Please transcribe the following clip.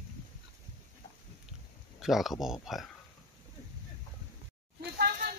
这样可不好拍。你翻翻。